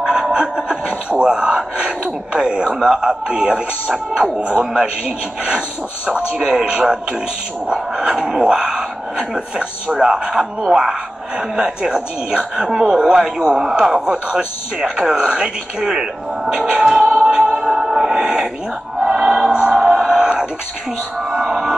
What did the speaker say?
Toi, ton père m'a happé avec sa pauvre magie, son sortilège à deux sous. Moi, me faire cela à moi, m'interdire mon royaume par votre cercle ridicule. Eh bien, pas d'excuses.